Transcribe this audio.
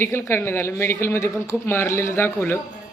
Medical करण्यात आलं. मेडिकलमध्ये पण खूप मारलेलं दाखवलं.